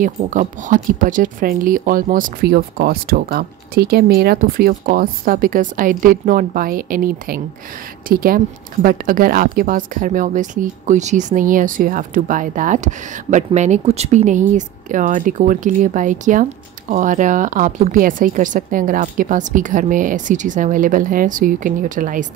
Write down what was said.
ये होगा बहुत ही budget friendly, almost free of cost होगा, ठीक है। मेरा तो free of cost था because I did not buy anything, ठीक है। बट अगर आपके पास घर में ऑब्वियसली कोई चीज़ नहीं है, so you have to buy that. But मैंने कुछ भी नहीं इस डेकोर के लिए बाय किया और आप लोग भी ऐसा ही कर सकते हैं अगर आपके पास भी घर में ऐसी चीज़ें अवेलेबल हैं, so you can utilize.